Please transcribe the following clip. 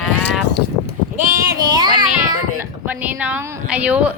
บ เดี๋ยว วันนี้น้องอายุ